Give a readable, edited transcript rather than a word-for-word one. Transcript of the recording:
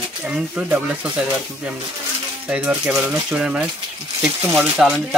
M to XXL size వరకు, M size వరకు available ఉన్నాయి. చూడండి madam, six model చాలా అంటే.